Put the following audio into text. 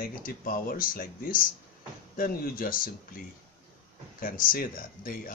Negative powers like this, then you just simply can say that they